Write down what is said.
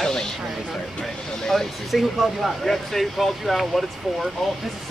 Oh, say who called you out. You have to say who called you out, what it's for. Oh, this is.